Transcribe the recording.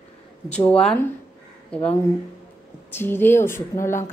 জোয়ান এবং জিরে ও শুকনো লঙ্কা।